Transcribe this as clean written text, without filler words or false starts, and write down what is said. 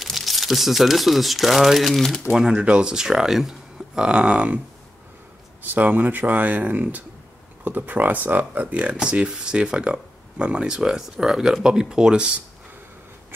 This was Australian, $100 Australian. So I'm going to try and put the price up at the end, see if I got my money's worth. All right, we got a Bobby Portis.